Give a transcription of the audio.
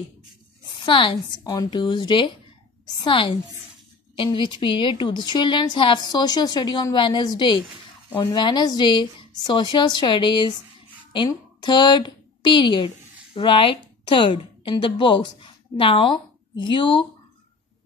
Science. On Tuesday, science. In which period do the children have social study on Wednesday? On Wednesday, social studies in third period. Write third in the box. Now you